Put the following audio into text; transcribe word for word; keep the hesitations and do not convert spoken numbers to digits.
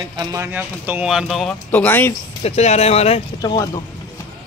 हनुमान यहाँ कुत्तों को मार दूंगा। तो गाइस चचा जा रहे हैं हमारे, चचा को मार दो।